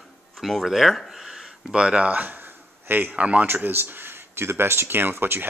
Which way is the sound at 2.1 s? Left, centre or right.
Right.